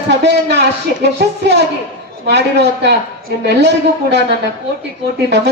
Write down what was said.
ಸಭೆಯನ್ನ ಯಶಸ್ವಿಯಾಗಿ ಮಾಡಿರುವಂತ ನಿಮ್ಮೆಲ್ಲರಿಗೂ ಕೂಡ ನನ್ನ ಕೋಟಿ ಕೋಟಿ ನಮಸ್ಕಾರ.